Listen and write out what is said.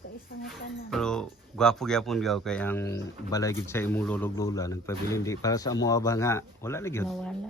Isa nga tanan. Pero gwapo gyapon gaw kay ang balay gid sa imong lolog lola nagpabilin di para sa amo ba nga wala lagi gyud. Nawala.